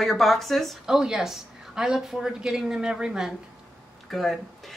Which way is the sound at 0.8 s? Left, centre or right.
Centre.